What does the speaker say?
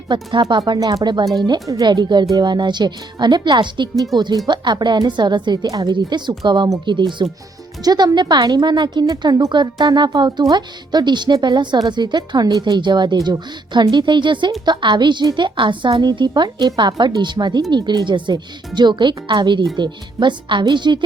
બધા પાપડને આપણે બનાવીને રેડી કરી દેવાના છે અને પ્લાસ્ટિકની કોથળી પર આપણે આને સરસ રીતે આવી રીતે સુકવવા મૂકી દઈશું. જો તમને પાણીમાં નાખીને ઠંડુ કરતા ના ફાવતું હોય તો ડીશને પહેલાં સરસ રીતે ઠંડી થઈ જવા દેજો. ઠંડી થઈ જશે તો આવી જ રીતે આસાનીથી પણ એ પાપડ ડીશમાંથી નીકળી જશે. જો કંઈક આવી રીતે, બસ આવી જ રીતે.